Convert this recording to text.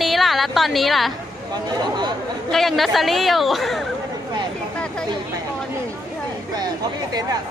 นี้ล่ะ แล้วตอนนี้ล่ะ ก็ยังเนอร์เซอรี่อยู่ เพราะพี่เต้นอ่ะ